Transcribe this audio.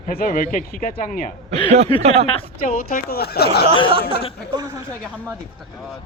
해설 왜 이렇게 키가 작냐? 진짜 못할 것 같다. 백건우 선수에게 한마디 부탁드립니다.